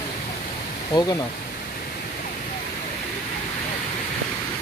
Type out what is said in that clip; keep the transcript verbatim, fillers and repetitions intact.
ಹೋಗೋಣ.